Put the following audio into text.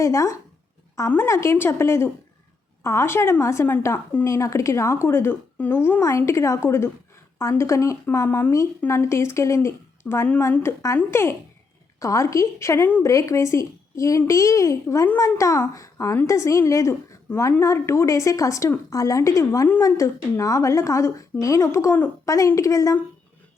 లేదా? అమ్మ నాకేం చెప్పలేదు. ఆషాఢ మాసమంట, నేను అక్కడికి రాకూడదు, నువ్వు మా ఇంటికి రాకూడదు. అందుకని మా మమ్మీ నన్ను తీసుకెళ్ళింది. 1 మంత్ అంతే. కార్కి సడన్ బ్రేక్ వేసి, ఏంటి 1 మంతా? అంత సీన్ లేదు. 1 or 2 డేసే కష్టం, అలాంటిది 1 మంత్ నా వల్ల కాదు, నేను ఒప్పుకోను. పద ఇంటికి వెళ్దాం.